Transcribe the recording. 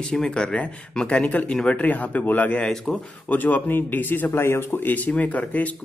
AC में कर रहे हैं। मैकेनिकल इन्वर्टर यहाँ पे बोला गया है इसको, और जो अपनी डीसी सप्लाई है उसको एसी में करके